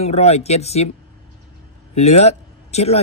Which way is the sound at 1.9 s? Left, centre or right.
Left.